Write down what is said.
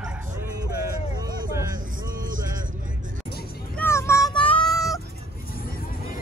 Go, Mama!